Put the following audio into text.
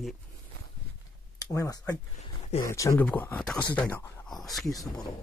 に思います。はい。ちなみに僕は高須ダイナ、スキースノーボード。